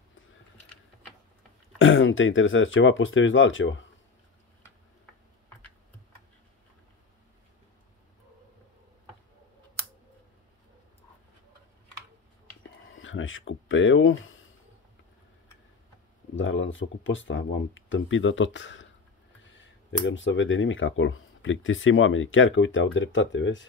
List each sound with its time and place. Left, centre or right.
1.8 s speech: left
12.9 s a sound: left
16.3 s speech: left